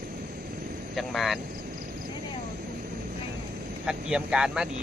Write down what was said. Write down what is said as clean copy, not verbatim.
จังหมาน คันเตรียมการมาดี